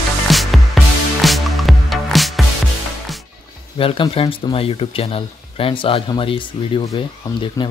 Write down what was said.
Welcome friends to my YouTube channel. Friends, आज हमारी इस वीडियो पे हम देखने